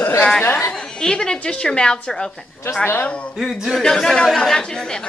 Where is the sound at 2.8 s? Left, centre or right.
Left.